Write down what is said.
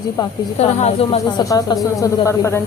जी बाकीची तर हा जो माझा सकाळपासूनचा दुपारपर्यंत.